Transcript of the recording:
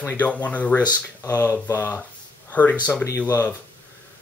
Definitely don't want the risk of hurting somebody you love.